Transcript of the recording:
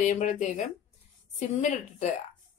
കഴിയുമ്പോഴത്തേനും സിമ്മിലിട്ടിട്ട്.